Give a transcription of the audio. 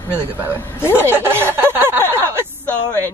Really good, by the way. Really? That was so